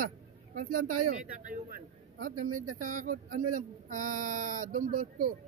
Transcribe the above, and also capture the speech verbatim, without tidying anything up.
Pas lang tayo. Tayuman. Ah, kami sa ako, ano lang, ah, Don Bosco.